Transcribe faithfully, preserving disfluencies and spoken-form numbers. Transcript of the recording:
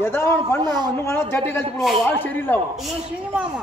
ஏதாவது ஒண்ணு பண்ண அவன் இன்னும் வேணா ஜட்டி கழட்டி போடுவான். வாழ் சரியில்லை அவன்.